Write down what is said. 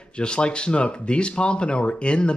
Just like snook, these pompano are in the